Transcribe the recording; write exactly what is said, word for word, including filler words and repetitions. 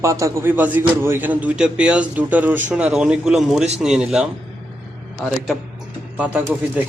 পাতাকপি ভাজি করবো। এখানে দুইটা পেঁয়াজ, দুটা রসুন আর অনেকগুলো মরিচ নিয়ে নিলাম। আর একটা পাতাকপি দেখ।